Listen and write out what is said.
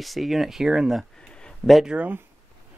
AC unit here in the bedroom.